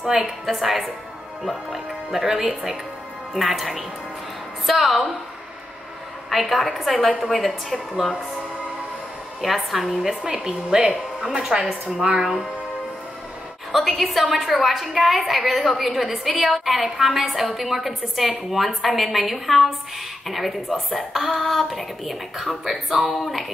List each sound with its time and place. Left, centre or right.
0.5 s a woman's voice: centre
6.3 s a woman's voice: centre
9.4 s a woman's voice: centre
10.2 s a woman's voice: right
13.7 s a woman's voice: centre